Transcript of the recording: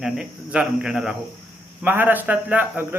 जाणून घेणार आहोत. महाराष्ट्रातल्या अग्र.